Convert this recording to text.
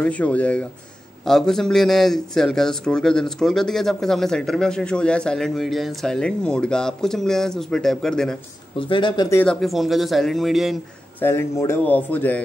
भी शो हो जाएगा। आपको सिंपली ना इसे हल्का सा स्क्रॉल कर देना। स्क्रॉल कर दिया तो आपके सामने सेंटर में ऑप्शन शो हो जाए silent media in silent mode का। आपको सिंपली उस पर टैप कर देना है। उस पर टैप करते ही तो आपके फ़ोन का जो silent media in silent mode है वो ऑफ हो जाएगा।